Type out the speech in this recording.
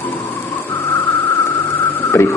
Pri.